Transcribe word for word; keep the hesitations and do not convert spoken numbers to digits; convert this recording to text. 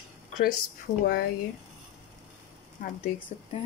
Crisp हुआ है ये, आप देख सकते हैं।